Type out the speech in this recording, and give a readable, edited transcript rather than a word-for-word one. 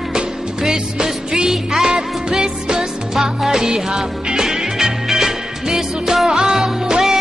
The Christmas tree at the Christmas party hop. Mistletoe hung.